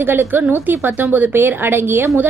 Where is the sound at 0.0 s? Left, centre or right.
Right.